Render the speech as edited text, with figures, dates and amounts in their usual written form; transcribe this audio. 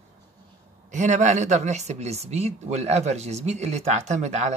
هنا بقى نقدر نحسب ال speed وال average speed اللي تعتمد على.